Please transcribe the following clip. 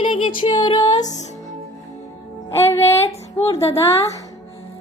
Geçiyoruz. Evet, burada da.